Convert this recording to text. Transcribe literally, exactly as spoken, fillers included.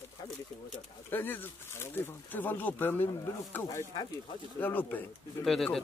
哎，你这方这方路白没没路够，要路白。对对对。